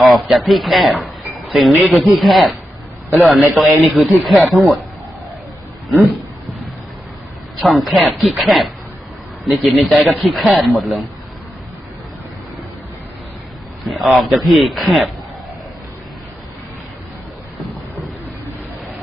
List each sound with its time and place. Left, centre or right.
0.0 s speech: centre
3.1 s a man's voice: right
3.3 s speech: centre
7.6 s speech: centre
13.8 s speech: centre